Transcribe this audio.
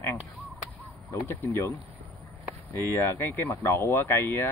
Ăn đủ chất dinh dưỡng. Thì cái mật độ cây.